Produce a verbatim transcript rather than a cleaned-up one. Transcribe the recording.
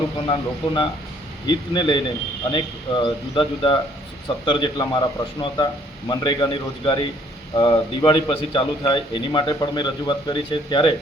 તાલુકાના લોકોના હિતને લઈને અનેક અ, જુદા જુદા સત્તર જેટલા મારા પ્રશ્નો હતા. મનરેગાની રોજગારી અ, દિવાળી પછી ચાલુ થાય એની માટે પણ મેં રજૂઆત કરી છે. ત્યારે.